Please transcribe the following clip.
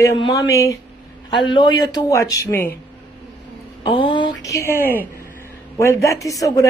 Your mommy allow you to watch me. Okay. Well, that is so good.